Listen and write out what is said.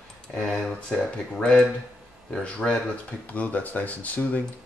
And let's say I pick red. There's red. Let's pick blue. That's nice and soothing.